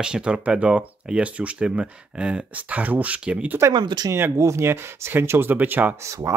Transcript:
Właśnie Torpedo jest już tym staruszkiem. I tutaj mamy do czynienia głównie z chęcią zdobycia sławy.